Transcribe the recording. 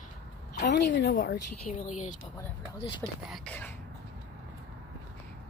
I don't even know what RTK really is, but whatever. I'll just put it back.